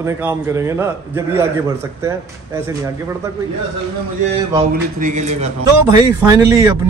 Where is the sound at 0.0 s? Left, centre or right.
Centre.